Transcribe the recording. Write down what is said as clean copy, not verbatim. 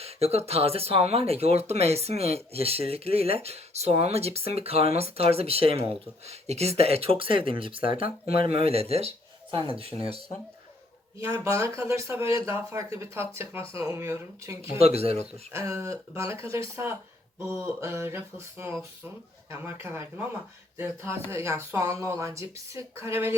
Yok o taze soğan var ya, yoğurtlu mevsim yeşillikli ile soğanlı cipsin bir karması tarzı bir şey mi oldu? İkisi de çok sevdiğim cipslerden. Umarım öyledir. Sen ne düşünüyorsun? Yani bana kalırsa böyle daha farklı bir tat çıkmasını umuyorum. Çünkü O da güzel olur. Bana kalırsa bu Ruffles'ın olsun. Yani marka verdim ama taze yani soğanlı olan cipsi karameli.